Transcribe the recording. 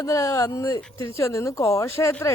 വന്ന് തിരിച്ചു വന്ന് ഇന്ന് ഘോഷയാത്ര.